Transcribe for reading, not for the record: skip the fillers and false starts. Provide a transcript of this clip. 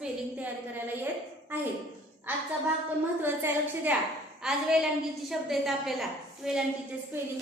Spelling तयार करायला येत आहेत. आजचा भाग पण महत्वाचा आहे, लक्ष द्या. आज वेलांटीचे शब्द आहेत आपल्याला, वेलांटीचे स्पेलिंग.